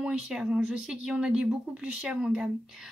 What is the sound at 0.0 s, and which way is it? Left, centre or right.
Speech, centre.